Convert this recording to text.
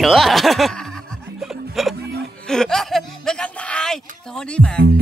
Chữa. Nó cắn thai. Thôi đi mà.